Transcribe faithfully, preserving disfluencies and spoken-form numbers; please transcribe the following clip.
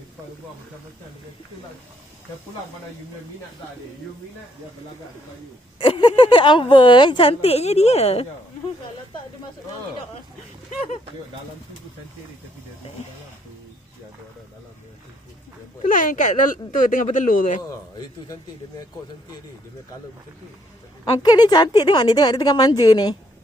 Depan rumah macam-macam dengan kita lah. Saya pulang pada you punya minat tak dia. You minat, dia berlagak depan you. Apa? Cantiknya dia. Kalau tak dia masuk dalam tidak. Tengok dalam tu pun cantik ni, tapi dia tengok dalam tu dia ada ada dalam dia tu pun dia buat. Itulah yang kat tu tengah bertelur tu eh. Ha, itu cantik, dia punya ekor cantik ni, dia punya colour pun cantik. Uncle dia cantik, tengok ni, tengok dia tengah manja ni.